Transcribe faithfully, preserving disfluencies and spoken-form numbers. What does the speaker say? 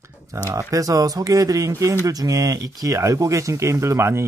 자, 앞에서 소개해드린 게임들 중에 익히 알고 계신 게임들도 많이.